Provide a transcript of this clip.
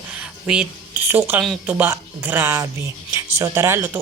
with sukang tuba. Grabe. So tara, luto.